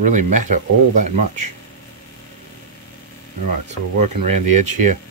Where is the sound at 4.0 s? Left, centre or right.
Right.